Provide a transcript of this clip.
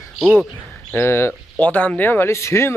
U odamni ham haligi.